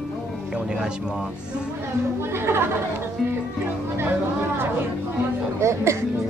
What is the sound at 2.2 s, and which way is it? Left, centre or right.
Speech, right.